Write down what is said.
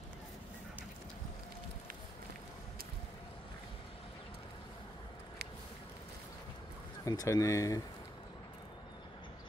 천천히.